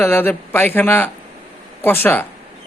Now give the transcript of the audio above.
যাদের পায়খানা কষা।